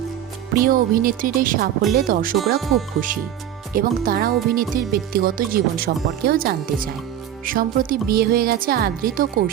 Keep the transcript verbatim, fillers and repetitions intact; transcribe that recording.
প্রিয় অভিনেত্রীর এই সাফল্যে দর্শকরা খুব খুশি এবং তারা অভিনেত্রীর ব্যক্তিগত জীবন সম্পর্কেও জানতে চায়। সম্প্রতি বিয়ে হয়ে গেছে আদৃত।